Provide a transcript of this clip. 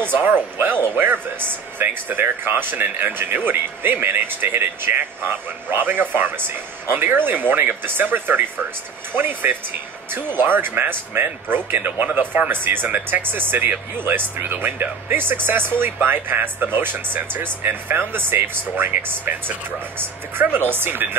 Are well aware of this. Thanks to their caution and ingenuity, they managed to hit a jackpot when robbing a pharmacy. On the early morning of December 31st, 2015, two large masked men broke into one of the pharmacies in the Texas city of Euless through the window. They successfully bypassed the motion sensors and found the safe storing expensive drugs. The criminals seemed to know